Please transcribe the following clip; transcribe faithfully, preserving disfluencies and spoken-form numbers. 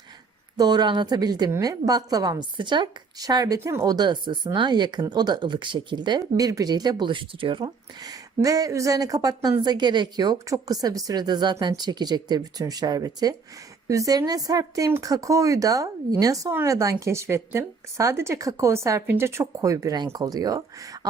Doğru anlatabildim mi? Baklavam sıcak, şerbetim oda ısısına yakın, o da ılık şekilde birbiriyle buluşturuyorum. Ve üzerine kapatmanıza gerek yok. Çok kısa bir sürede zaten çekecektir bütün şerbeti. Üzerine serptiğim kakaoyu da yine sonradan keşfettim. Sadece kakao serpince çok koyu bir renk oluyor.